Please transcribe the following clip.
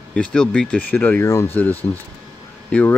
You still beat the shit out of your own citizens. You